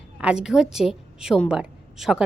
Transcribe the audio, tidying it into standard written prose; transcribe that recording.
আজকে হচ্ছে সোমবার সকাল।